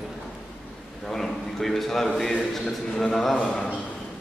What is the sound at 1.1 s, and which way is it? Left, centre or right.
A man's voice, centre.